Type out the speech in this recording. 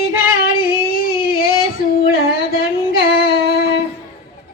ಗಾಳಿ ಸುಳದಂಗ.